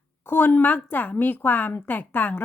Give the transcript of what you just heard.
คุณมักจะมีความแตกต่าง